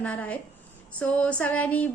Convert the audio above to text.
आहेत. सो सगळ्यांनी.